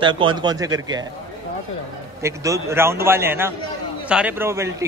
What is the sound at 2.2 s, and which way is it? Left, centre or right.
Speech, centre.